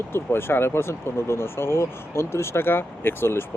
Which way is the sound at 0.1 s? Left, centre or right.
Left.